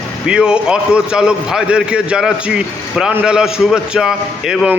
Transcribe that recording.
প্রিয় অটো চালক ভাইদেরকে জানাচ্ছি প্রাণঢালা শুভেচ্ছা এবং।